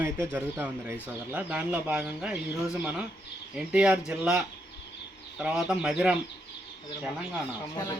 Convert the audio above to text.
అయితే జరుగుతూ ఉంది రైతు సోదరుల. దానిలో భాగంగా ఈరోజు మనం ఎన్టీఆర్ జిల్లా తర్వాత మదిరం తెలంగాణ.